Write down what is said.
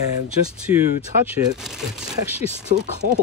And just to touch it, it's actually still cold.